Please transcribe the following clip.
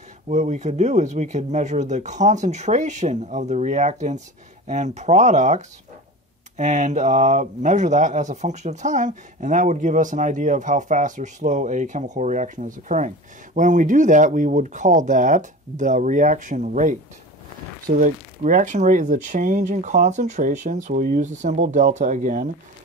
What we could do is we could measure the concentration of the reactants and products and measure that as a function of time, and that would give us an idea of how fast or slow a chemical reaction is occurring. When we do that, we would call that the reaction rate. So the reaction rate is a change in concentration, so we'll use the symbol delta again,